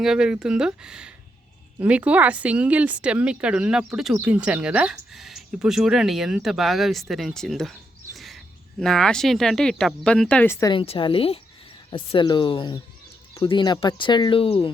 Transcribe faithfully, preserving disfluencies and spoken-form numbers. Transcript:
పెరుగుతుందో. మీకు ఆ సింగిల్ స్టెమ్ ఇక్కడ ఉన్నప్పుడు చూపించాను కదా, ఇప్పుడు చూడండి ఎంత బాగా విస్తరించిందో. నా ఆశ ఏంటంటే ఈ టబ్ అంతా విస్తరించాలి. అస్సలు పుదీనా పచ్చళ్ళు.